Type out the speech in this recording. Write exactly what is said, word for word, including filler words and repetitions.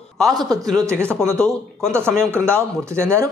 ఆసుపత్రిలో చికిత్స పొందుతూ కొంత సమయం క్రింద మృతి చెందారు.